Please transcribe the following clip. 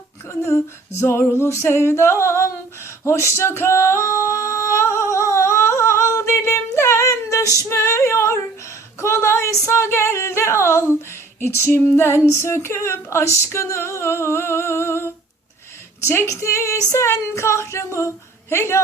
Hakkını zorlu sevdam, hoşça kal, dilimden düşmüyor. Kolaysa gel de al, içimden söküp aşkını. Çektiysen kahrımı helal.